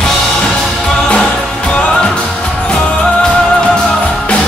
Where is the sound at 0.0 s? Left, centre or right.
Centre.